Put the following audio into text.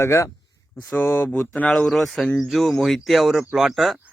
So Bhutanal ಊರು ಸಂಜು ಮೋಹಿತಿ ಅವ್ರ plot.